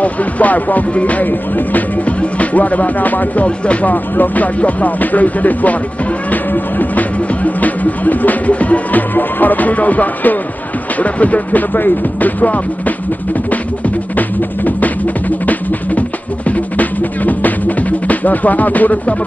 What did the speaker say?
135, 138. Right about now, myself, step up, alongside Shocker, blazing this one. All the crew knows that tune, representing the bass, the drums. That's right, out to the summer.